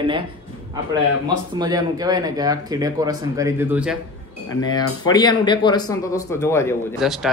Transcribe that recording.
અને આપણે મસ્ત મજાનું કહેવાય ને કે આખી ડેકોરેશન કરી દીધું છે. અને ફળિયાનું ડેકોરેશન તો દોસ્તો જોવા જેવું છે. જસ્ટ.